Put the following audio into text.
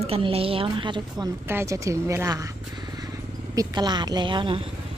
กันแล้วนะคะ ทุกคนใกล้จะถึงเวลา ปิดตลาดแล้วนะ